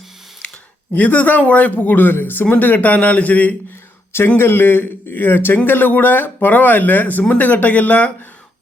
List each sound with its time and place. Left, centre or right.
0.4 s a sound: centre
0.9 s speech: left
4.4 s a man's voice: left